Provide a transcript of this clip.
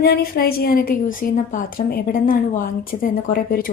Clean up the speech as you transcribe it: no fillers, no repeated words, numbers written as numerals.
ഞാൻ ഈ ഫ്രൈ ചെയ്യാനൊക്കെ യൂസ് ചെയ്യുന്ന പാത്രം എവിടെ നിന്നാണ് വാങ്ങിച്ചത് എന്ന് കുറേ പേര്.